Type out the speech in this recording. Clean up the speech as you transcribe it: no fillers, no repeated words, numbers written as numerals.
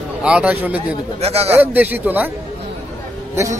28 হলে দিয়ে দিবেন। এটা দেশি তো না? দেশি।